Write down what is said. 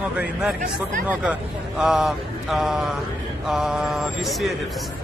Много энергии, столько много веселья.